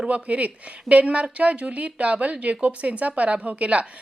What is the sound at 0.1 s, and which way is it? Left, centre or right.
Speech, right.